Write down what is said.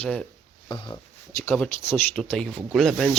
Aha, ciekawe, czy coś tutaj w ogóle będzie.